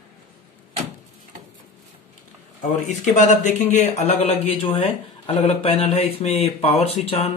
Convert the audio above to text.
और इसके बाद आप देखेंगे अलग अलग ये जो है अलग अलग पैनल है, इसमें power switch on.